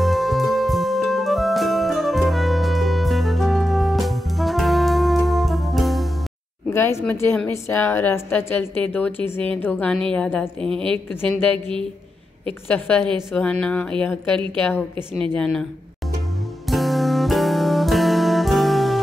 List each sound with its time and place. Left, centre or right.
0.0 s music: centre
6.7 s a woman's voice: centre
10.6 s a woman's voice: right
11.1 s a woman's voice: centre
12.6 s a woman's voice: centre
16.6 s music: centre